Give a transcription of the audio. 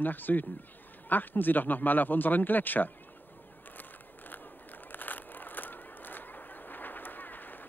Nach Süden. Achten Sie doch noch mal auf unseren Gletscher.